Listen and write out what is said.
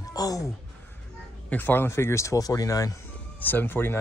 Oh, McFarlane figures $12.49, $7.49.